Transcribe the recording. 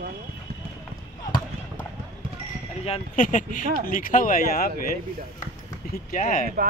अरे जानते लिखा हुआ है यहाँ पे क्या है?